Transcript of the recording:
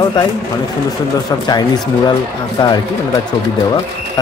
তাই অনেক সুন্দর সুন্দর সব চাইনিজ মুরাল আঁকা আর কি, মানে তার ছবি দেওয়া।